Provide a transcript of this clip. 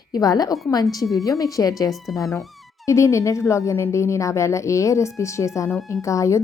ఇవాళ ఒక మంచి వీడియో మీకు షేర్ చేస్తున్నాను. ఇది నిన్నటి బ్లాగేనండి. నేను ఆ వేళ ఏ ఏ రెసిపీస్ చేశాను, ఇంకా అయోధ్య.